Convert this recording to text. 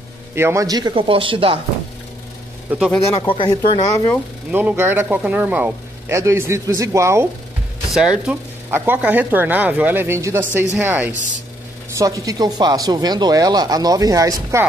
E é uma dica que eu posso te dar. Eu tô vendendo a coca retornável no lugar da coca normal. É 2 litros igual, certo? A coca retornável, ela é vendida a R$ 6. Só que o que que eu faço? Eu vendo ela a R$ 9 pro carro.